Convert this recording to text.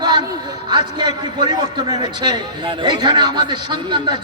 আজকে একটি পরিবর্তন এনেছে। এইখানে আমাদের সন্তানরা।